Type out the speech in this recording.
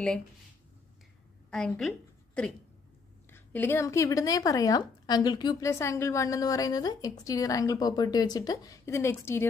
അല്ലേ? ആംഗിൾ 3. ഇല്ലെങ്കിൽ നമുക്ക് ഇവിടുന്നേ പറയാം, angle Q plus angle 1 എന്ന് പറയുന്നത് exterior angle property വെച്ചിട്ട് ഇതിന്റെ എക്സ്റ്റീരിയർ.